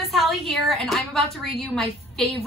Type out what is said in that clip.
Miss Holly here, and I'm about to read you my favorite.